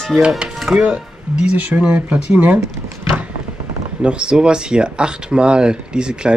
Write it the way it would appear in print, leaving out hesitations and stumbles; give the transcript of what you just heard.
Hier für diese schöne Platine noch sowas hier, 8-mal diese kleine.